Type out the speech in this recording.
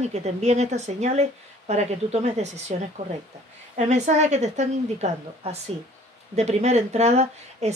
Y que te envían estas señales para que tú tomes decisiones correctas. El mensaje que te están indicando, así, de primera entrada, es